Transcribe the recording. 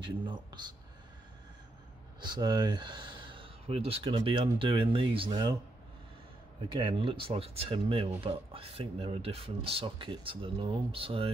Engine knocks. So we're just going to be undoing these now. Again, looks like a 10mm, but I think they're a different socket to the norm. So.